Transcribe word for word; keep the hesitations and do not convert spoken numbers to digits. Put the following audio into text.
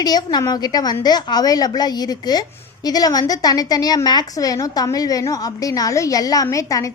PDF நம்மக்கிட்ட வந்து அவைலபிளாக இருக்குது. இதில் வந்து தனித்தனியாக மேக்ஸ் வேணும், தமிழ் வேணும் அப்படின்னாலும் எல்லாமே தனி.